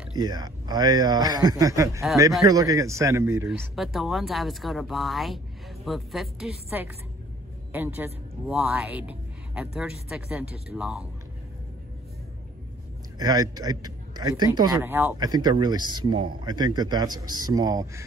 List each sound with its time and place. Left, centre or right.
0.2 s a man's voice: centre
13.2 s a man's voice: centre